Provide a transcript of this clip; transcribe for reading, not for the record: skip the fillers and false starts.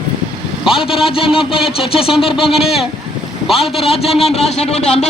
భారత రాజ్యాంగంపై చర్చ సందర్భంగానే భారత రాజ్యాంగాన్ని రాసినటువంటి అంబేద్కర్.